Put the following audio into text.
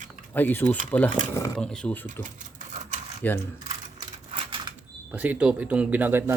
Ay, Isuzu pala. Pang Isuzu to. Yan. Kasi itong ginagamit.